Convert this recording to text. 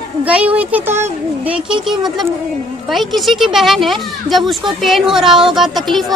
गई हुई थी तो देखी कि मतलब भाई किसी की बहन है, जब उसको पेन हो रहा होगा, तकलीफ हो।